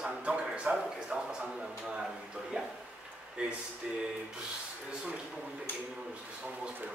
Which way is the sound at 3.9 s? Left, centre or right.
Centre.